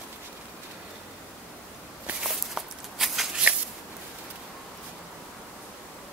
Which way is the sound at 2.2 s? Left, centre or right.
Centre.